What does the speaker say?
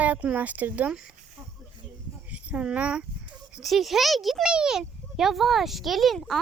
Yakınlaştırdım. Sonra siz hey gitmeyin. Yavaş gelin.